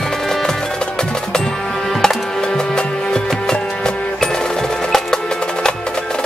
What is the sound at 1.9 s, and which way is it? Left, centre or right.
Music, centre.